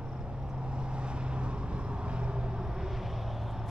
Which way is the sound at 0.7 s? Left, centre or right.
Right.